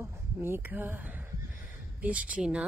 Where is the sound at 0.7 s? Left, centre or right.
Right.